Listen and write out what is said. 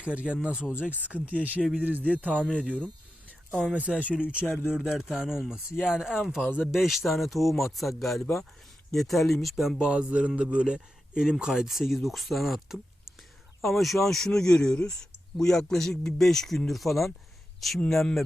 Çıkarken nasıl olacak? Sıkıntı yaşayabiliriz diye tahmin ediyorum. Ama mesela şöyle üçer dörder tane olması. Yani en fazla 5 tane tohum atsak galiba yeterliymiş. Ben bazılarında böyle elim kaydı, 8-9 tane attım. Ama şu an şunu görüyoruz. Bu yaklaşık bir 5 gündür falan çimlenme.